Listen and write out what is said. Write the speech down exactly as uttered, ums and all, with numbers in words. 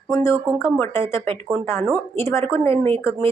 ముందు కుంకుమ బొట్టు అయితే పెట్టుకుంటాను. ఇది వరకు నేను మీకు.